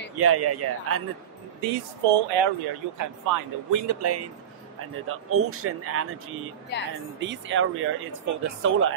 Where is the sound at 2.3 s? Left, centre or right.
Right.